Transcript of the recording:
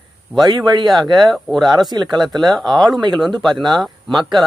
வழி வழியாக ஒரு அரசியல் களத்துல ஆளுமைகள் வந்து பாத்தீங்கன்னா மக்கள்.